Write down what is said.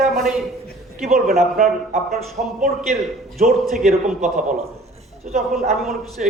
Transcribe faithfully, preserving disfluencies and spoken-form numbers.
মানে কি বলবেন, আপনার আপনার সম্পর্কের জোর থেকে এরকম কথা বলা। তো যখন আমি মনে করছি।